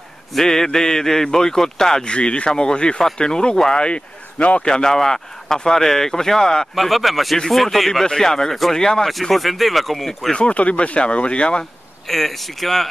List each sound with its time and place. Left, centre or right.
0.3 s speech: centre
2.1 s speech: left
3.7 s speech: left
4.6 s speech: centre
6.7 s speech: centre
9.1 s speech: centre
10.3 s speech: left
12.1 s speech: centre